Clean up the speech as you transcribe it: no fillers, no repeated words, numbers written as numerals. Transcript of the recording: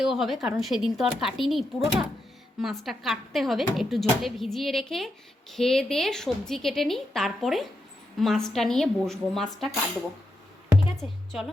হবে, কারণ সেদিন তো আর কাটিনি পুরোটা, মাছটা কাটতে হবে। একটু জলে ভিজিয়ে রেখে খেয়ে দিয়ে সবজি কেটে নিই, তারপরে মাছটা নিয়ে বসবো, মাছটা কাটবো। ঠিক আছে, চলো।